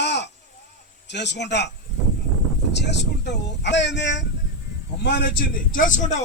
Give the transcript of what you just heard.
చేసుకుంటా. చేసుకుంటావు. అదే ఏంది? అమ్మాయి నచ్చింది, చేసుకుంటావు.